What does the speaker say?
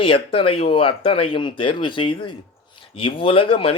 எத்தனையோ அத்தனையும் தேர்வு செய்து இவ்வுலக.